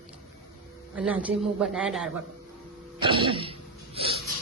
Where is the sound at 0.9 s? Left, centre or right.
Centre.